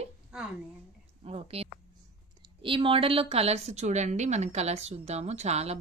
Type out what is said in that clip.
అవునండి. ఓకే, ఈ మోడల్లో కలర్స్ చూడండి, మనం కలర్స్ చూద్దాము. చాలా.